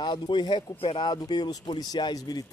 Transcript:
Foi recuperado pelos policiais militares.